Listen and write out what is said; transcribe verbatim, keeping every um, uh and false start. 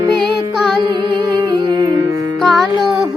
কালি কালো।